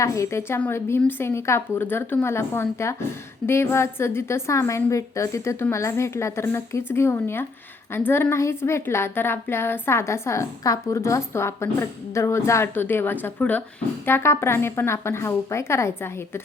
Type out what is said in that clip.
आहे. त्याच्यामुळे भीमसेनी कापूर जर तुम्हाला कोणत्या देवाचं जिथं सामान भेटतं तिथं तुम्हाला भेटला तर नक्कीच घेऊन या. आणि जर नाहीच भेटला तर आपल्या साधा कापूर जो असतो आपण दररोज जाळतो देवाच्या पुढं, त्या कापराने पण आपण हा उपाय करायचा आहे. तर.